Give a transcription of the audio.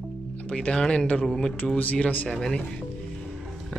അപ്പോൾ ഇതാണ് എന്റെ റൂം 207.